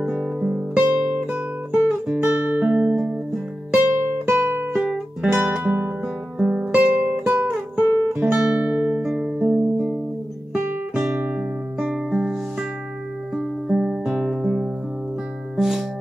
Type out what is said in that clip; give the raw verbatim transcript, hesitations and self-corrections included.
(no speech)